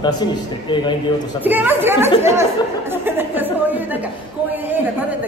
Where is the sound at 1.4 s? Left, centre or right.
Centre.